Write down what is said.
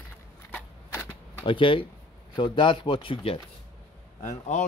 Okay, so that's what you get. And all.